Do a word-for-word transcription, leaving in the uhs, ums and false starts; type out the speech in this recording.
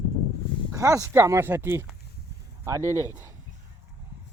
खास कामासाठी आलेले आहेत.